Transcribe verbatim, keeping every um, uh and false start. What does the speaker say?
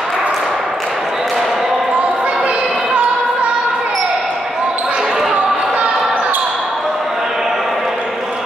黃色天空相傳，黃色。